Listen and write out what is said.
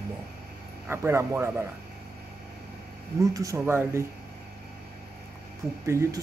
Mort. Après la mort là-bas, là, nous tous on va aller pour payer tout.